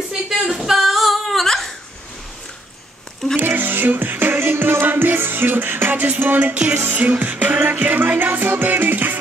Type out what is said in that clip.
Kiss me through the phone. Miss you, girl, you know I miss you. I just wanna kiss you, but I can't right now, so baby, kiss.